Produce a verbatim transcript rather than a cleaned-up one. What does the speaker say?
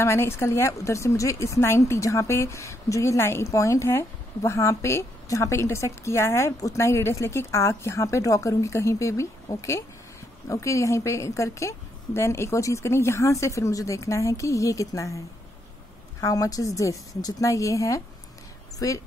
मैंने इसका लिया है, उधर से मुझे इस नाइन्टी जहाँ पे जो ये लाइन पॉइंट है वहां पे जहाँ पे इंटरसेक्ट किया है उतना ही रेडियस लेके एक आर्क यहाँ पे ड्रॉ करूंगी कहीं पे भी। ओके ओके यहीं पे करके। Then एक और चीज करनी, यहाँ से फिर मुझे देखना है कि ये कितना है, how much is this, जितना ये है। फिर।